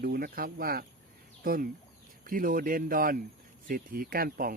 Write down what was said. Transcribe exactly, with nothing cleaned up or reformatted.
ดูนะครับว่า ต้น พิโลเดนดอนเศรษฐีก้านป่อง